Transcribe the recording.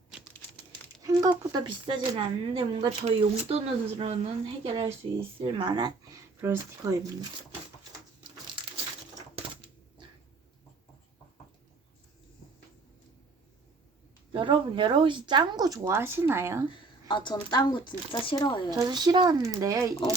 생각보다 비싸진 않은데 뭔가 저희 용돈으로는 해결할 수 있을 만한 그런 스티커입니다. 여러분 혹시 짱구 좋아하시나요? 아, 전 짱구 진짜 싫어해요. 저도 싫어하는데요.